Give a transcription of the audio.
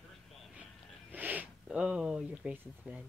Oh, your face is mad.